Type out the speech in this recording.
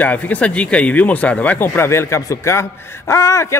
Fica essa dica aí, viu, moçada? Vai comprar vela que cabe no seu carro. Ah, aquela